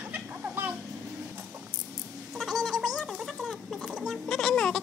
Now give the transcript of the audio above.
Của cuộc đời. Chúng ta phải nên yêu quý từng cuốn sách, cho nên là mình sẽ sử dụng dao. Em mở cái.